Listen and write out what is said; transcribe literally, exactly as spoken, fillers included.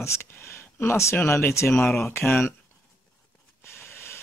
Nationalité marocaine.